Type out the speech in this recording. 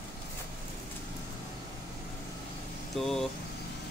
তো।